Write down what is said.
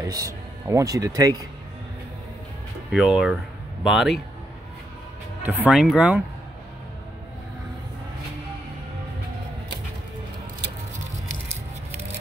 I want you to take your body to frame grown.